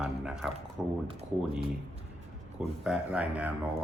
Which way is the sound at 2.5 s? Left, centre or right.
Centre.